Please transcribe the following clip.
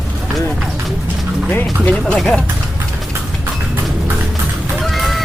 Hindi, ganyan talaga.